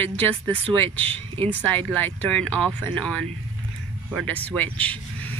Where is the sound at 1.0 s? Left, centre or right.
Centre.